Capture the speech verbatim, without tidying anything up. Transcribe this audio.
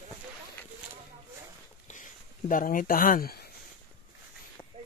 Darangitahan.